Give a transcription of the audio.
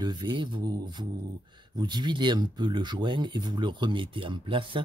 Levez, vous huilez un peu le joint et vous le remettez en place.